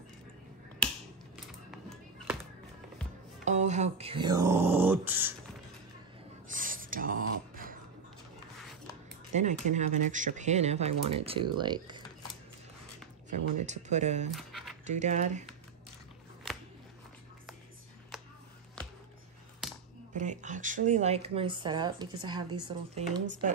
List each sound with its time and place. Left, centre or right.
1.3 s music: centre
3.4 s speech: right
6.4 s a sound: right
9.3 s speech: right
13.7 s speech: centre
14.3 s a sound: centre
14.9 s speech: right
19.6 s computer keyboard: centre
20.2 s speech: right